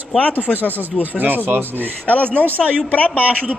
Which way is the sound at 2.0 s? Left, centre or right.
Left.